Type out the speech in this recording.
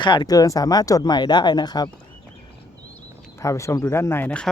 ขาดเกินสามารถจดใหม่ได้นะครับ พาไปชมดูด้านในนะครับ